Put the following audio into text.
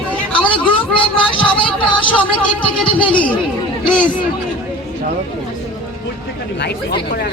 আমাদের group member সবাই একটু আসো, আমরা কেকটা কেটে ফেলি প্লিজ।